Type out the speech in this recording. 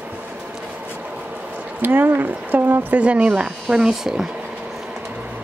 I don't know if there's any left. Let me see.